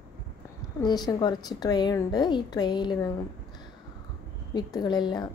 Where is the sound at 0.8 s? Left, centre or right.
Centre.